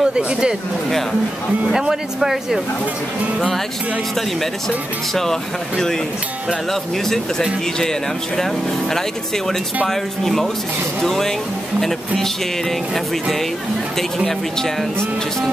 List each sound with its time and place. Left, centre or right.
0.0 s speech: centre
1.7 s speech: centre
9.8 s speech: centre
13.9 s speech: centre